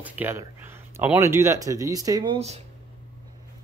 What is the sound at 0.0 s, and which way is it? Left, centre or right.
Speech, centre.